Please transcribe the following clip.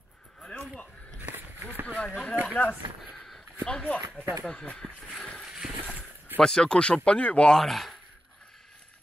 Allez, on voit. Il y a de la glace. On voit. Attends, attention. Pas si un cochon pas nu. Voilà.